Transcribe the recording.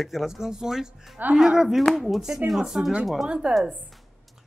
Aquelas canções e gravei o outro Você tem noção de agora. Quantas?